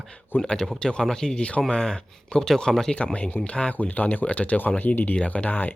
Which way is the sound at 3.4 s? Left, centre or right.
Left.